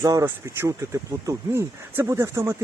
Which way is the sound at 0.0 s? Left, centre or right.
Right.